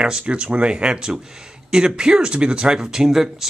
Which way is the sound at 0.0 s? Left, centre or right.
Right.